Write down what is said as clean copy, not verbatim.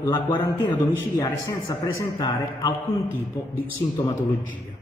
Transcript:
La quarantena domiciliare senza presentare alcun tipo di sintomatologia.